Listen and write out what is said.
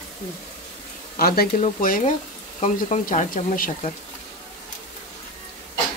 आधा किलो पोहे में कम से कम 4 चम्मच शक्कर।